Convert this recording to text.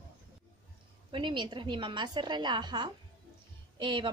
Bueno, y mientras mi mamá se relaja,